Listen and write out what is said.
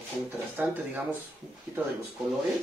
Contrastante, digamos, un poquito de los colores.